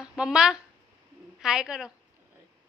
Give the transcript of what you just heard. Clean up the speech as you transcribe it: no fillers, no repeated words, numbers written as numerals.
मम्मा हाय करो।